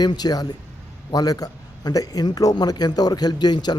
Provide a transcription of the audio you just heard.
ఏం చేయాలి వాళ్ళ యొక్క అంటే ఇంట్లో మనకు ఎంతవరకు హెల్ప్ చేయించాలి.